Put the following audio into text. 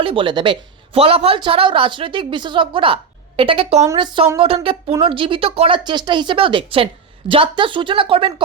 বলে দেবে। ফলাফল ছাড়াও রাজনৈতিক বিশেষজ্ঞরা এটাকে কংগ্রেস সংগঠনকে পুনর্জীবিত করার চেষ্টা হিসেবেও দেখছেন। যাত্রার সূচনা করবেন।